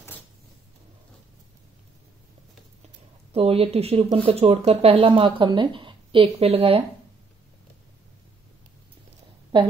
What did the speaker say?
तो ये tissue ribbon को छोड़कर पहला मार्क हमने एक पे लगाया।